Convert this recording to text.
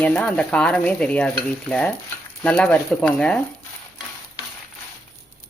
ஏன்னா அந்த காரமே தெரியாது வீட்டில். நல்லா வறுத்துக்கோங்க.